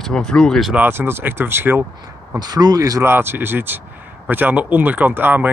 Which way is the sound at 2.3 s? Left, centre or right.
Right.